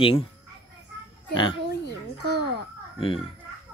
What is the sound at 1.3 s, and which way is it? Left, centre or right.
Speech, centre.